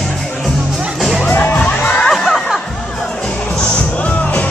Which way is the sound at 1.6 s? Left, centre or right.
Left.